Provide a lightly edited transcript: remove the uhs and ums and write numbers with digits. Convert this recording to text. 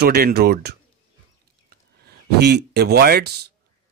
Road. He avoids